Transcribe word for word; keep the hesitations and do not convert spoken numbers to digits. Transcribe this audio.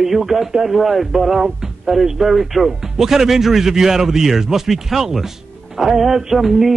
You got that right, but um, that is very true. What kind of injuries have you had over the years? Must be countless. I had some knee.